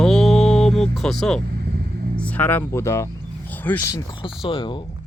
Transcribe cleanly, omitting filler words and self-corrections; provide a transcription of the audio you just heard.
너무 커서 사람보다 훨씬 컸어요.